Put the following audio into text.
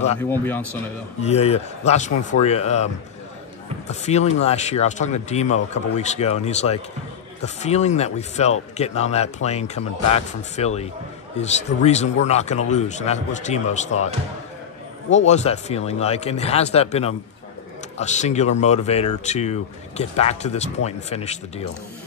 He won't be on Sunday, though. Yeah. Last one for you. The feeling last year, I was talking to Demo a couple weeks ago, and he's like, the feeling that we felt getting on that plane coming back from Philly is the reason we're not going to lose. And that was Demo's thought. What was that feeling like, and has that been a singular motivator to get back to this point and finish the deal?